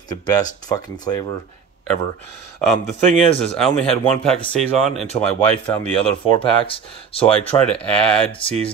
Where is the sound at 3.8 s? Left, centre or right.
Centre.